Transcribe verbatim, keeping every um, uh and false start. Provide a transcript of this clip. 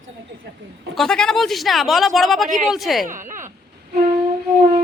কথা কেন বলছিস না? বলো, বড় বাবা কি বলছে? না।